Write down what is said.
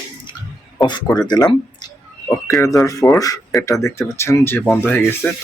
Of করে দিলাম। Of করে দেওয়ার পর এটা দেখতে পাচ্ছেন যে বন্ধ হয়ে গেছে।